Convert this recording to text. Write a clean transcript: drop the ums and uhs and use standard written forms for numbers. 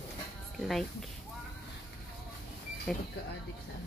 It's like Pagka-addict sa.